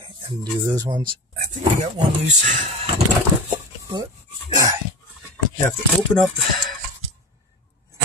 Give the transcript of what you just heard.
And do those ones. I think we got one loose, but you have to open up.